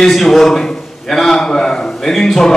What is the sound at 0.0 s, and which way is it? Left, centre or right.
A man's voice, centre.